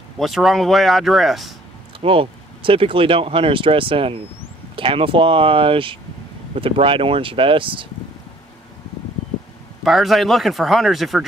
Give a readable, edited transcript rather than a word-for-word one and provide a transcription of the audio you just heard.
What's wrong with the way I dress? Well, typically don't hunters dress in camouflage with a bright orange vest? Birds ain't looking for hunters if you're